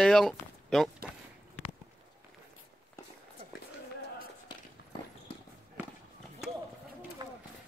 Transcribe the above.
0, 0.